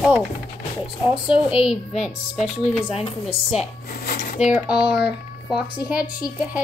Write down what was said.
Oh, there's also a vent specially designed for the set. There are Foxy Head, Chica Head,